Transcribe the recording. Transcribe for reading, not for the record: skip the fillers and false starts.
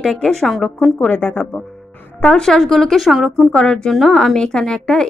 এটাকে সংরক্ষণ করে দেখাবো। তালশাঁসগুলোকে সংরক্ষণ করার জন্য আমি এখানে একটা